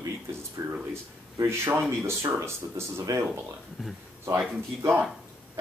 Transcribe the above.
Because it's pre-release, but it's showing me the service that this is available in. So I can keep going.